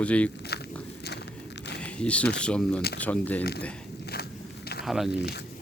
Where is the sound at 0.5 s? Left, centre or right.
Left.